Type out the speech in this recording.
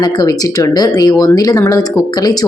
ഒക്കെ വെച്ചിട്ടുണ്ട്. ഒന്നിൽ നമ്മൾ കുക്കറിൽ.